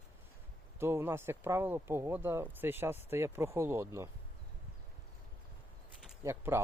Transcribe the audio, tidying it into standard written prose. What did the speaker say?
То у нас, як правило, погода в цей час стає прохолодно. Як правило.